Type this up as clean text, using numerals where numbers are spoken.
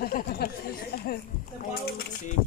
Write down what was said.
Save.